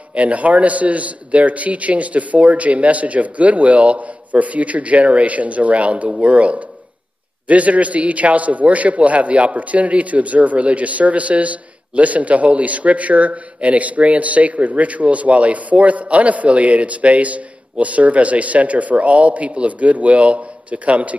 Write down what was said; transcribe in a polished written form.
and harnesses their teachings to forge a message of goodwill for future generations around the world. Visitors to each house of worship will have the opportunity to observe religious services, listen to Holy Scripture, and experience sacred rituals, while a fourth unaffiliated space will serve as a center for all people of goodwill to come together.